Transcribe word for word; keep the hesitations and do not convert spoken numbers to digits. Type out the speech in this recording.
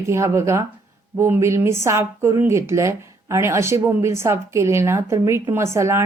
की हा बघा, बोंबील मी साफ करून घेतलाय आणि असे बोंबील साफ केले ना तर मीठ मसाला.